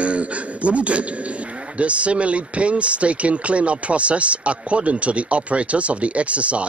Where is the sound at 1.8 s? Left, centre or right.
Right.